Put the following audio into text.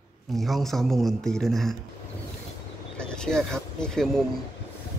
มีห้องซ้อมวงดนตรีด้วยนะฮะ ใครจะเชื่อครับ นี่คือมุม